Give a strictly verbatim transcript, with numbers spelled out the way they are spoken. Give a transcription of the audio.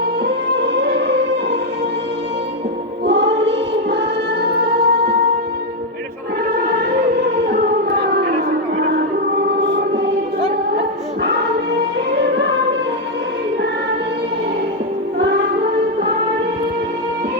এটা সরাও, এটা সরাও, এটা সরাও, এটা সরাও।